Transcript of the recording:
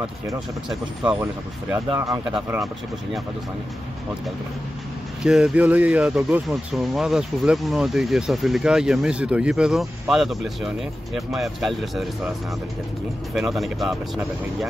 Τυχερός, έπαιξα 28 αγώνες από τους 30. Αν καταφέρω να παίξω 29 φέτος θα είναι ό,τι καλύτερο. Και δύο λόγια για τον κόσμο της ομάδας που βλέπουμε ότι και στα φιλικά γεμίζει το γήπεδο. Πάντα το πλαισιώνει. Έχουμε από τις καλύτερες έδρες τώρα στην Ανατολική Αττική. Φαινόταν και από τα περσινά παιχνίδια.